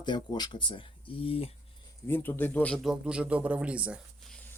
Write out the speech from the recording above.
Окошко це. І він туди дуже, дуже добре влізе.